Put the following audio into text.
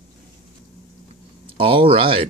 All right.